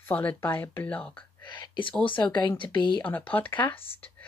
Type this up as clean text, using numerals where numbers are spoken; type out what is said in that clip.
followed by a blog. It's also going to be on a podcast.